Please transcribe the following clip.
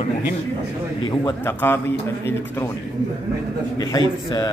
المهم اللي هو التقاضي الإلكتروني، بحيث.